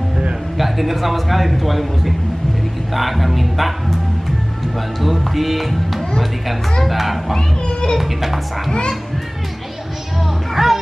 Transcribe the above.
Nggak denger sama sekali kecuali musik. Jadi kita akan minta dibantu dimatikan sebentar waktu kita ke sana. Ayo, ayo.